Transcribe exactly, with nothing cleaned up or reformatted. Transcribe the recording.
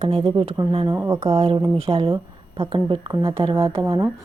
పక్కనైతే పెట్టుకున్నాను. ఒక ఇరవై నిమిషాలు పక్కన పెట్టుకున్న తర్వాత మనం.